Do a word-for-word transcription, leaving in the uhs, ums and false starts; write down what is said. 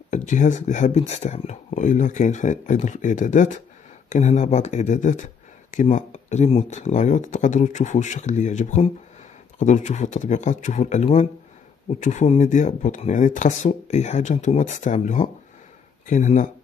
الجهاز اللي حابين تستعملوه. والا كاين أيضا في الإعدادات، كاين هنا بعض الإعدادات كما remote layout، تقدروا تشوفوا الشكل اللي يعجبكم، تقدروا تشوفوا التطبيقات، تشوفوا الألوان، وتشوفوا media button، يعني تخصصوا اي حاجة نتوما تستعملوها. كاين هنا.